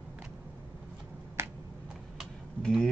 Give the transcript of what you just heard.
Give